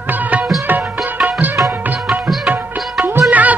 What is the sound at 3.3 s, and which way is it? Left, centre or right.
Music, right.